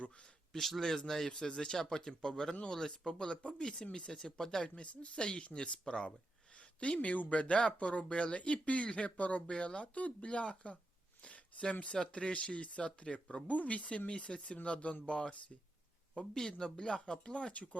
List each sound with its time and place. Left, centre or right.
0.6 s speech: centre
1.3 s speech: centre
4.8 s speech: left
5.8 s speech: left
11.2 s a sound: left
12.1 s speech: left
14.1 s speech: left
16.1 s speech: centre; by 17.7 s left